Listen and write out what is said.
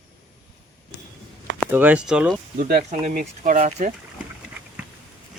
তো গাইস চলো, দুটো একসঙ্গে মিক্সড করা আছে।